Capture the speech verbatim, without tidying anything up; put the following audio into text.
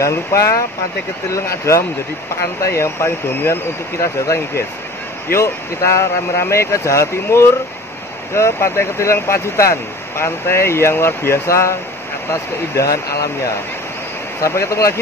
Jangan lupa, Pantai Ketileng adalah menjadi pantai yang paling dominan untuk kita datangi, guys. Yuk kita rame-rame ke Jawa Timur, ke Pantai Ketileng Pacitan, pantai yang luar biasa atas keindahan alamnya. Sampai ketemu lagi.